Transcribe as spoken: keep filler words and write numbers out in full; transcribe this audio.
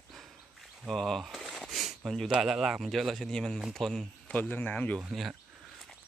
อ๋อ มันอยู่ได้และรากมันเยอะแล้วชนีมันมันทนทนเรื่องน้ำอยู่นี่ฮะ